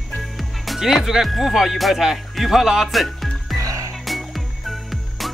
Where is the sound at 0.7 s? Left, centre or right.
Centre.